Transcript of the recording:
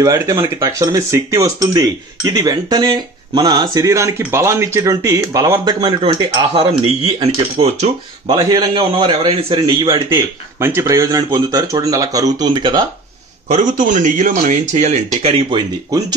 వాడితే మనకి తక్షణమే శక్తి వస్తుంది. ఇది వెంటనే మన శరీరానికి బలాన్ని ఇచ్చేటువంటి బలవర్ధకమైనటువంటి ఆహారం నెయ్యి అని చెప్పుకోవచ్చు. బలహీనంగా ఉన్నవారు ఎవరైనా సరే నెయ్యి వాడితే మంచి ప్రయోజనాన్ని పొందుతారు. చూడండి, అలా కరుగుతుంది కదా. కరుగుతూ ఉన్న నెయ్యిలో మనం ఏం చేయాలి అంటే కరిగిపోయింది కొంచెం.